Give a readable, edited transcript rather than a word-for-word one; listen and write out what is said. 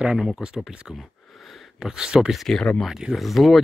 Сраному Костопільському, Костопільській громаді. Злодій.